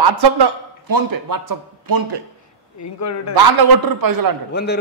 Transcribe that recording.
వాట్సాప్లో PhonePe, WhatsApp PhonePe, ఇంకోటి దాంట్లో కొట్టుర్రు పైసలు అంటాడు. 100.